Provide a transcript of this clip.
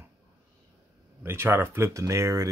They try to flip the narrative.